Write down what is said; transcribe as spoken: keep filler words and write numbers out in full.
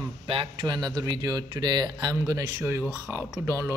Back to another video. Today I'm gonna show you how to download.